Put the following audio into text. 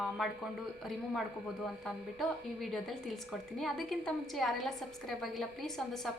ಮಾಡಿಕೊಂಡು ರಿಮೂವ್ ಮಾಡ್ಕೋಬೋದು ಅಂತ ಅಂದ್ಬಿಟ್ಟು ಈ ವಿಡಿಯೋದಲ್ಲಿ ತಿಳಿಸ್ಕೊಡ್ತೀನಿ. ಅದಕ್ಕಿಂತ ಮುಂಚೆ ಯಾರೆಲ್ಲ ಸಬ್ಸ್ಕ್ರೈಬ್ ಆಗಿಲ್ಲ, ಪ್ಲೀಸ್ ಒಂದು.